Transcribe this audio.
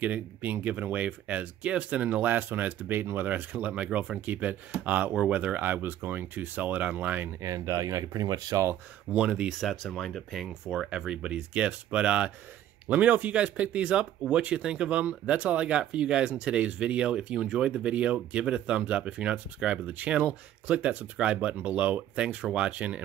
being given away as gifts. And in the last one, I was debating whether I was going to let my girlfriend keep it or whether I was going to sell it online. And, you know, I could pretty much sell one of these sets and wind up paying for everybody's gifts. But let me know if you guys picked these up, what you think of them. That's all I got for you guys in today's video. If you enjoyed the video, give it a thumbs up. If you're not subscribed to the channel, click that subscribe button below. Thanks for watching.